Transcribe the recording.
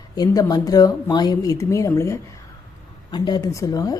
எந்த மந்திரம் மாயம் எதுவுமே நம்மளுக்கு அண்டாதுன்னு சொல்லுவாங்க.